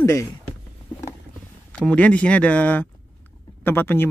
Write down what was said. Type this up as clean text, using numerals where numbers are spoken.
Hyundai. Kemudian di sini ada tempat penyimpanan.